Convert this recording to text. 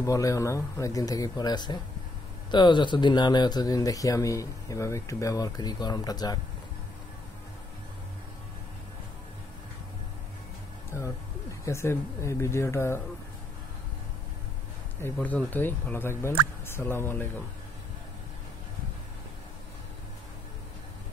বলেও না, অনেকদিন থেকেই পরে আছে। তো যতদিন না নেয় ততদিন দেখি আমি এভাবে একটু ব্যবহার করি, গরমটা যাক। ঠিক আছে, এই ভিডিওটা এই পর্যন্তই। ভালো থাকবেন, আসসালামু আলাইকুম।